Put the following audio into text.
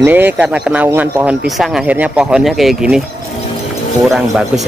Ini karena kenaungan pohon pisang akhirnya pohonnya kayak gini, kurang bagus.